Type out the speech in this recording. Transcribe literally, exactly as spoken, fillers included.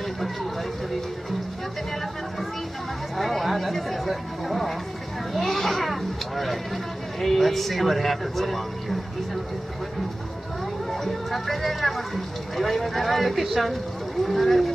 Yo tenía las manos así, nomás Oh wow, that's gonna look cool. Yeah. All right. Let's see what happens along here. Va a prender el agua. Oh, look at Sean.